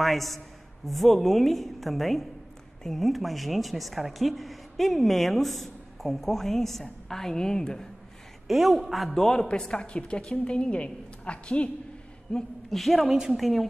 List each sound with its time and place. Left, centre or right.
0.0 s speech: centre
8.5 s a man's voice: centre; by 12.4 s left
12.7 s speech: centre
13.1 s speech: centre
13.4 s speech: centre